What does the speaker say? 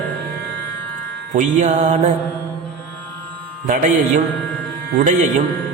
பொய்யான நடையையும் உடையையும்.